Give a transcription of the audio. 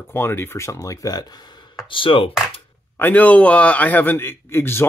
Quantity for something like that. So I know I haven't exhausted.